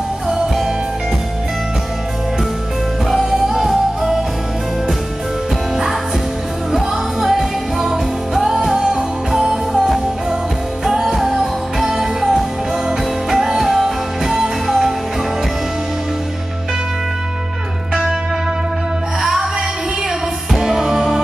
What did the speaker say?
Oh, oh, oh. I took the wrong way home. Oh, oh, oh, oh, oh, oh, oh, oh, oh. I've been here before.